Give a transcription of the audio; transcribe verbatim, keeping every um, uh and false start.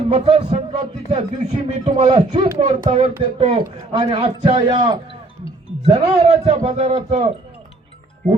मकर संक्रांतीच्या दिवशी मी तुम्हाला शुभ मुहूर्तावर देतो आणि आजच्या या जनावरांच्या बाजाराचं.